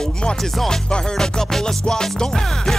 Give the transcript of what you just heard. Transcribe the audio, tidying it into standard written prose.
Marches on. I heard a couple of squads storm.